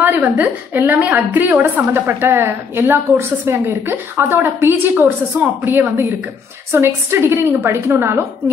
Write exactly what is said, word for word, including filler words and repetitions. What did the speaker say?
மாதிரி வந்து எல்லாமே அக்ரியோட சம்மந்தப்பட்ட எல்லா கோர்சஸுமே அங்கே இருக்கு. அதோட பிஜி கோர்சஸும் அப்படியே வந்து இருக்கு. So next degree நீங்க படிக்கணும்னாலும் இங்க.